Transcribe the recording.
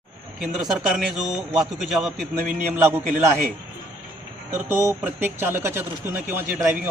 केंद्र सरकारने जो वाहतुकीच्या बाबतीत नवीन नियम लागू केलेला आहे, तर तो प्रत्येक चालकाच्या दृष्टीनं किंवा जे ड्रायव्हिंग.